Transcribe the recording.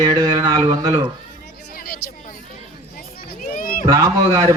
7,400. రాము గారి.